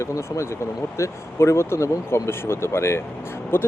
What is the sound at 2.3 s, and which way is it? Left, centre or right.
Speech, left.